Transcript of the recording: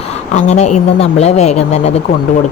അങ്ങനെ ഇന്ന് നമ്മൾ വേഗം തന്നെ അത് കൊണ്ടു കൊടുക്കും.